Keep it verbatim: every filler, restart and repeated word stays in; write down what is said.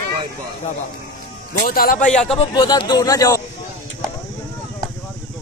बहुत आला भाई आका, बहुत दूर ना जाओ।